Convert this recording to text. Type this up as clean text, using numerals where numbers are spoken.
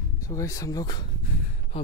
So guys हम लोग।